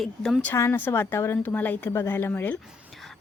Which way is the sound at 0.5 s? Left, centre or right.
Left.